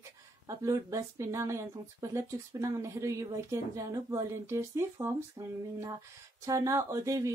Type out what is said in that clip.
ཨབ་ལོཌ་བས་པི་ནང་ཡང་ཐོང་ཚུགས་པ་ལེབ་ཅུག་སྤི་ནང་ནེ་རུ་ཡུ་བ་ཀེན་དྲ་ནུག་ཝོ་ལན་ཊིར་སི་ཕོརམ་སྐང་མིང་ན་ཆ་ན་འོ་དེ་བི།